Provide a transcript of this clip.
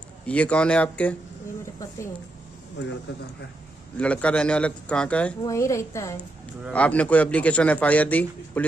ये कौन है आपके? ये मेरे पति हैं। और लड़का कहाँ का है? लड़का रहने वाला कहाँ का है? वहीं रहता है। आपने कोई एप्लीकेशन FIR दी पुलिस?